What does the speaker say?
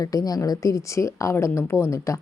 എന്നിട്ട് ഞങ്ങൾ തിരിച്ച് അവിടെ നിന്നും പോന്നിട്ടാ.